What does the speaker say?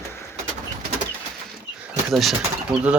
Arkadaşlar burada da.